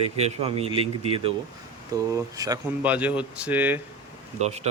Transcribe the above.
দেখে এসো, আমি লিঙ্ক দিয়ে দেবো। তো এখন বাজে হচ্ছে 10টা।